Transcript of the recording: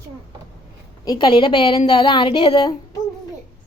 ഈ കളിയുടെ പേരെന്താ? അത് ആരുടേത്?